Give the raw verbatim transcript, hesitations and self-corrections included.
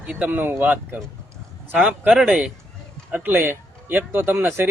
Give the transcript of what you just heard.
એ તમને હું વાત કરું. સાપ કરડે એટલે એક તો તમને શરીર.